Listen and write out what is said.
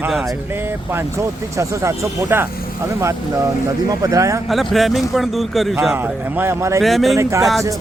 હા, એટલે 500 થી 600 700 ફોટા અમે નદીમાં પધરાયા. અને ફ્રેમિંગ પણ દૂર કર્યું છે આપણે. એમાં અમારા એક ફ્રેમિંગ, મિત્રને કાચ.